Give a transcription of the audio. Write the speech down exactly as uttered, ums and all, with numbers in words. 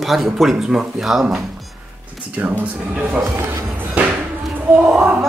Party, obwohl, ich muss mal die Haare machen. Das sieht ja aus, ey. Oh,